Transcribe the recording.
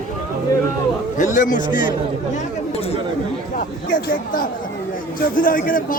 খেললে মুশকিল।